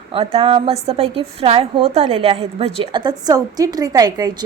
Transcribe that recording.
आता मस्तपैकी फ्राय होत आलेले आहेत भजी. आता चौथी ट्रिक ऐकायची.